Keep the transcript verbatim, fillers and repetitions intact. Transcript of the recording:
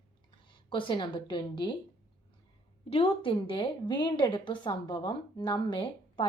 Question number twenty. രൂത്തിന്റെ വീണ്ടെടുപ്പ് സംഭവം നമ്മെ.